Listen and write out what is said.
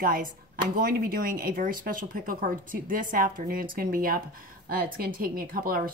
Guys, I'm going to be doing a very special pick a card this afternoon. It's going to be up. It's going to take me a couple hours.